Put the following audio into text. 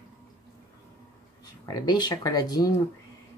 Chacoalha bem chacoalhadinho.